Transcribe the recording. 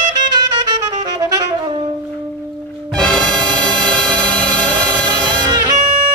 (no speech)